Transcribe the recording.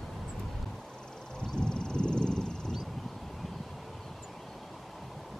(no speech)